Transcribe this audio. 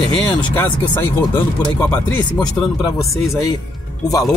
Terrenos, casa que eu saí rodando por aí com a Patrícia, mostrando para vocês aí o valor.